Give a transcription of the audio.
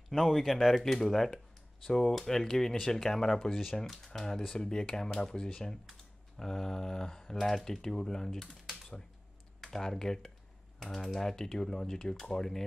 Now we can directly do that. So I'll give initial camera position. This will be a camera position, latitude, longitude, sorry, target, latitude, longitude coordinate.